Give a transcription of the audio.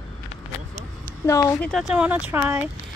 No, he doesn't want to try.